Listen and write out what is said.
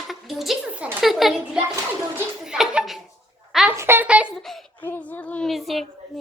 Göreceksin sen ama. Öyle gülersen göreceksin sen bunu. Arkadaşlar, gözümüz yok.